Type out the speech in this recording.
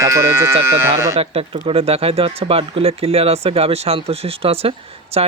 তারপরে যে চারটা ধারবাট একটা একটা করে দেখাই দেওয়া হচ্ছে, বাটগুলো ক্লিয়ার আছে, গাভী শান্তশিষ্ট আছে।